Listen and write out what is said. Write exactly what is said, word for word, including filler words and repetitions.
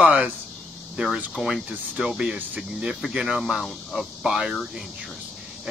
There is going to still be a significant amount of buyer interest.